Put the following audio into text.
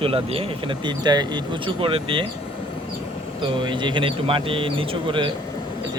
চুলা দিয়ে এখানে তিনটা ইট উঁচু করে দিয়ে, তো এই যে এখানে একটু মাটি নিচু করে এই যে।